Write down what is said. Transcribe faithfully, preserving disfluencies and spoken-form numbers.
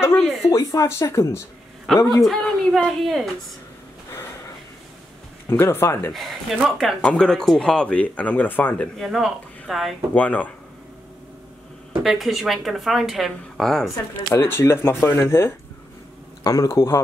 The room forty-five seconds. Where were I'm not you? Telling you where he is. I'm gonna find him. You're not going to find I'm gonna call him. Harvey and I'm gonna find him. You're not, though. Why not? Because you ain't gonna find him. I am. I Simple as that. literally left my phone in here. I'm gonna call Harvey.